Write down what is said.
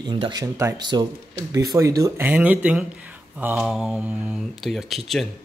Induction type. So before you do anything to your kitchen,